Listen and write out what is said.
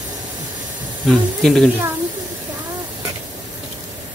கிண்டு கிண்டு.